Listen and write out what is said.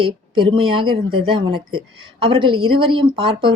பெருமையாக இருந்தது அவனுக்கு. அவர்கள் இருவரையும் பார்ப்பவர்.